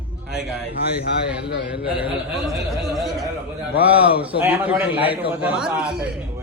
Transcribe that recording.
Hi guys. Hi hi, hello hello hello. Wow, so આમાં થોડીક light વધારો તો આ સાઈડની હોય.